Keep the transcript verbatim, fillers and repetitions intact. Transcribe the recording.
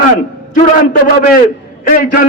চূড়ান্তভাবে এই জন।